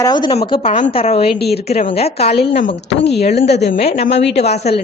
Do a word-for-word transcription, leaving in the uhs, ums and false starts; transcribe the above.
யாராவது நமக்கு பணம் தர வேண்டி இருக்கிறவங்க காலையில் நமக்கு தூங்கி எழுந்ததுமே நம்ம வீட்டு வாசல்ல.